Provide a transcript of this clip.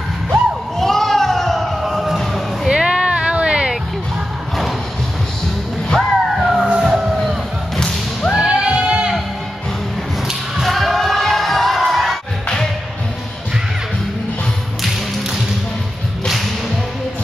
Yeah, Alec.